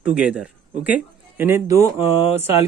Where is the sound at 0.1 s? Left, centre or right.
Centre.